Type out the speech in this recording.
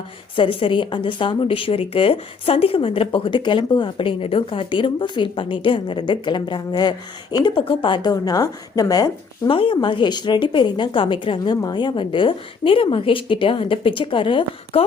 சரி சரி, அந்த சாமுண்டீஸ்வரிக்கு சந்தேகம் வந்துட போகுது, கிளம்பு அப்படின்னதும் கார்த்தி ரொம்ப ஃபீல் பண்ணிட்டு அங்கேருந்து கிளம்புறாங்க. இந்த பக்கம் பார்த்தோன்னா நம்ம மாயா மகேஷ் ரெண்டு பேரையும் தான் காமிக்கிறாங்க. மாயா வந்து நேரா மகேஷ் கிட்ட அந்த பிச்சைக்கார